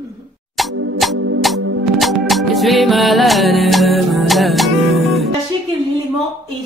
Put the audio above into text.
Je suis malade, malade. Sachez que l'élément est